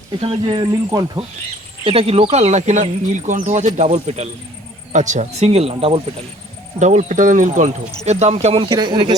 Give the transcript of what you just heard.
এখানে যে নীলকণ্ঠ, এটা কি লোকাল নাকি না? নীলকণ্ঠ আছে ডাবল পেটাল। আচ্ছা, সিঙ্গেল না, double petal. Double পেটালের নীলকণ্ঠ, এর দাম কেমন কি রেখেছেন?